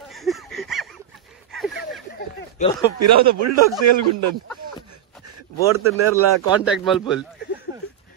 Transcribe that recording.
ಪಿರಾದ bulldog sale ಗುಂಡನ್ board ನೇರ್ಲ contact ಮಲ್ಪಲ್.